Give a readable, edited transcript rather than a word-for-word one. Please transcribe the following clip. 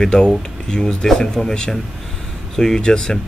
Without use this information. So you just